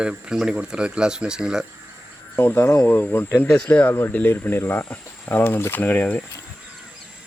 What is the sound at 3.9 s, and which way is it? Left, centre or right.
Speech, left.